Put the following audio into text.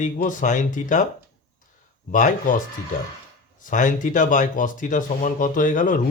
লিখবো sine theta by cos theta. Sine theta by cos theta সমান কত হয়ে গেল?